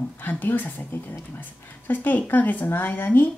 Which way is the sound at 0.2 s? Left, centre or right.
Left.